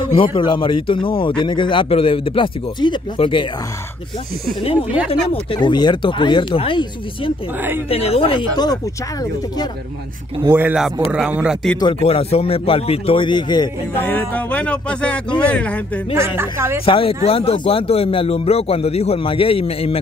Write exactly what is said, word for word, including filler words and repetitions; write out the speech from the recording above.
No, pero los amarillitos no, tiene que ser. Ah, pero de, de plástico. Sí, de plástico. Porque. Ah. De plástico, tenemos, no tenemos, tenemos. Cubiertos, cubiertos. Ay, ay, suficiente. Ay, tenedores y todo, cuchara, lo que usted quiera. Huela, por un ratito el corazón me palpitó y dije. Bueno, pasen a comer y la gente. ¿Sabe cuánto, cuánto me alumbró cuando dijo el maguey y me, y me